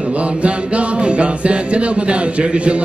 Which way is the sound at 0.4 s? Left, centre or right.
Right.